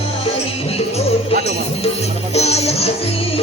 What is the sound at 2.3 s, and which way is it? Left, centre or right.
Music, left.